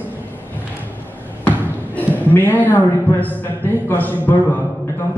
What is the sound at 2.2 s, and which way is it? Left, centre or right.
A woman's voice, left.